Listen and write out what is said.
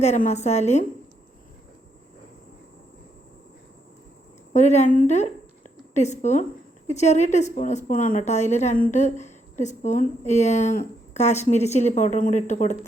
ഗരം മസാലയും ഒരു 2 ടീസ്പൂൺ, ചെറിയ സ്പൂണാണ് കേട്ടോ, അതിൽ 2 ടീസ്പൂൺ കാശ്മീരി ചില്ലി പൗഡറും കൂടി ഇട്ട് കൊടുത്ത്.